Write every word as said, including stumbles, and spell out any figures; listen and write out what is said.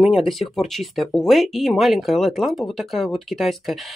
У меня до сих пор чистая УВ и маленькая лед-лампа, вот такая вот китайская.